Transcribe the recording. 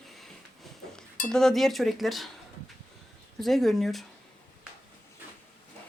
Burada da diğer çörekler. Güzel görünüyor.